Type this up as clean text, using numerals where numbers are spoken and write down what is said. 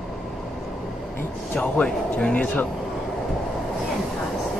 哎，交汇捷运列车。